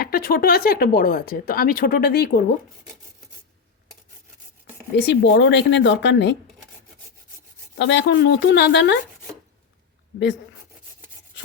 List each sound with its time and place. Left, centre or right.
0.0 s speech: left
4.9 s speech: left
7.8 s speech: left